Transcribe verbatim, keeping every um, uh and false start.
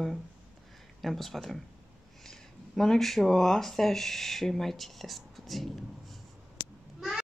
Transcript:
Le-am pus pe. Mănânc și eu astea și mai citesc puțin.